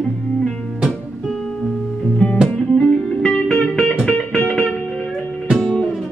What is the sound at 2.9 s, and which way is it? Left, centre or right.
Music, centre.